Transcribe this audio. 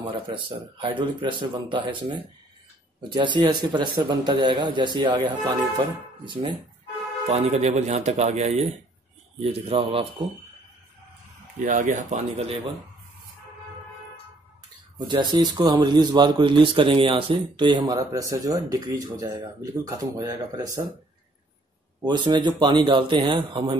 हमारा pressure, hydraulic pressure बनता है इसमें। और जैसे ही इसके प्रेशर बनता जाएगा, जैसे ही आ गया है पानी ऊपर, इसमें पानी का लेवल यहाँ तक आ गया, ये दिख रहा होगा आपको, ये आ गया है पानी का लेवल। और जैसे ही इसको हम रिलीज वाल्व को रिलीज करेंगे यहाँ से, तो ये हमारा प्रेशर जो है डिक्रीज हो जाएगा, बिल्कुल खत्म हो जाएगा प्रेशर। और इसमें जो पानी डालते हैं हम।